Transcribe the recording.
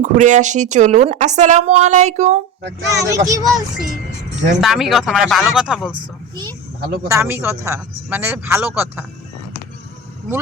ঘুরে আসি চলুন। আসসালামু আলাইকুম। আমি কি বলছি? দামি কথা মানে ভালো কথা বলছো। কি? ভালো কথা। দামি কথা মানে ভালো কথা।